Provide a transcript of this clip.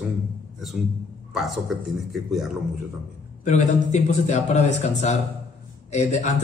Es un paso que tienes que cuidarlo mucho también. Pero ¿qué tanto tiempo se te da para descansar antes?